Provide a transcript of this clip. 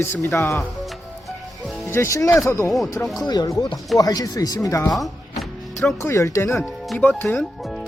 있습니다. 이제 실내에서도 트렁크 열고 닫고 하실 수 있습니다. 트렁크 열 때는 이 버튼.